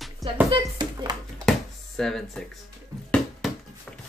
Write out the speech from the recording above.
7-6. 7-6.